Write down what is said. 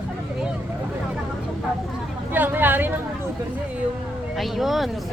Yan, may-ari ng Ayun.